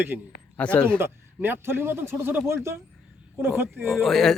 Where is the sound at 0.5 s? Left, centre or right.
Left.